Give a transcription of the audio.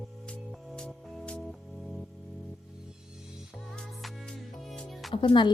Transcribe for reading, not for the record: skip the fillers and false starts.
അപ്പോൾ നല്ല